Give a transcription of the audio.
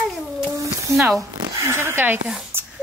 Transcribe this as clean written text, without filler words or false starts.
Nou, eens even kijken.